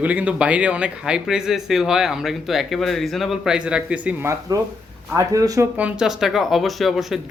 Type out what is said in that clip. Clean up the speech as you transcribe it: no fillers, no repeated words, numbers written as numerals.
এগুলি কিন্তু বাইরে অনেক হাই প্রাইসে সেল হয়, আমরা কিন্তু একেবারে রিজনেবল প্রাইসে রাখতেছি মাত্র 1850 টাকা। অবশ্যই অবশ্যই।